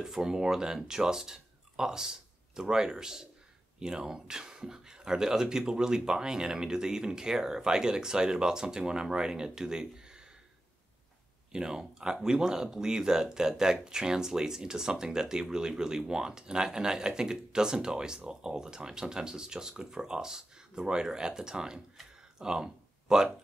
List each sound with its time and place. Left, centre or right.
0.0 s speech: centre
11.5 s speech: centre
21.9 s a sound: centre